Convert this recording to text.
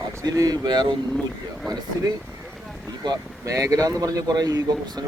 അതിൽ വേറെ ഒന്നുമില്ല. മനസ്സിൽ ഈ മേഖല എന്ന് പറഞ്ഞ കുറേ ഈഗോ പ്രശ്നങ്ങൾ.